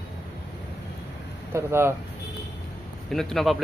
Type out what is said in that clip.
Tata. Tata. Vinutna.